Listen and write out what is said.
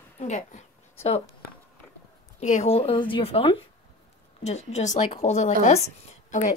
Okay, so, okay, hold your phone. Just like hold it like this. Okay.